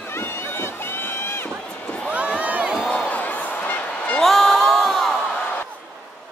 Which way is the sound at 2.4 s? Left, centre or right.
Right.